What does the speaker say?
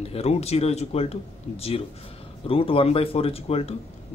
Root 0 is equal to 0, root 1 by 4 is equal to